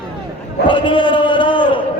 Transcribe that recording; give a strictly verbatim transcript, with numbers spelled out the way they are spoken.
పదిహేడవ రౌండ్.